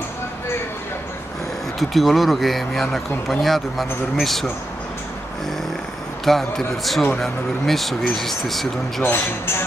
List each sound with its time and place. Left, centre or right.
1.8 s a man's voice: centre
6.2 s a man's voice: centre
9.0 s speech: left